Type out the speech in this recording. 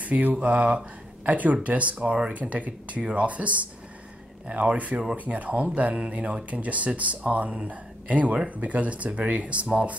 If you at your desk, or you can take it to your office, or if you're working at home, then you know it can just sit on anywhere because it's a very small.